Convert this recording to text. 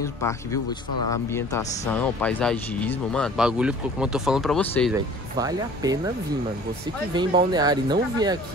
O parque, viu? Vou te falar, ambientação, paisagismo, mano. Bagulho, como eu tô falando pra vocês, velho. Vale a pena vir, mano. Você que vem em Balneário e não vier aqui,